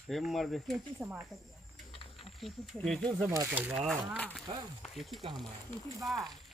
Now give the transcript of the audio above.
हे मर्द। केचू से मारत। केचू से मारल बा। हाँ। केचू कहाँ मार? केचू बा।